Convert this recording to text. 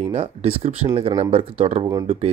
டிஸ்கிரிப்ஷனில் இருக்கிற நம்பருக்கு தொடர்பு கொண்டு.